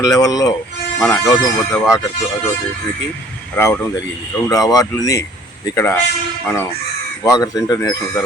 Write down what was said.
లెవెల్లో మన గౌతమ బుద్ధ వాకర్స్ అసోసియేషన్కి రావడం జరిగింది. 2 అవార్డులని ఇక్కడ మనం వాకర్స్ ఇంటర్నేషనల్.